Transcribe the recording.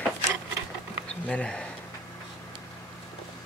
Menee.